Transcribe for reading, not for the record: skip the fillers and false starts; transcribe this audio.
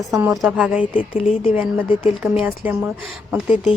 समोरचा भाग आहे तेथीलही दिव्यांमध्ये तेल कमी असल्यामुळं मग तेथेही.